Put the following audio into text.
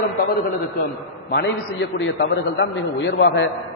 தவறுகள் இருக்கும். மனைவி செய்யக்கூடிய தவறுகள் தான் மிக உயர்வாக.